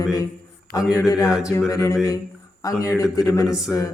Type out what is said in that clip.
അങ്ങയുടെ രാജ്യം വരണമേ. അങ്ങയുടെ തിരുമനസ്.